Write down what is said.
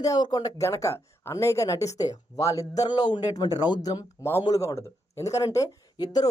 దేవరకొండ గనక అన్నయ్యగా నటిస్తే వాళ్ళిద్దరిలో ఉండేటువంటి రౌద్రం మామూలుగా ఉండదు. ఎందుకనంటే ఇద్దరు